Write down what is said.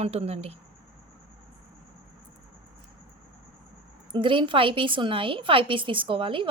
ఉంటుందండి. Green 5 piece ఉన్నాయి. 5 piece తీసుకోవాలి.